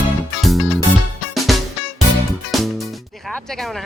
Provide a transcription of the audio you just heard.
สวัสดีครับเจอกันนะ